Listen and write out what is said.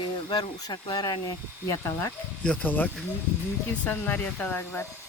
Var uşaklar, ani yatalak. Yatalak. Büük insannar yatalak var.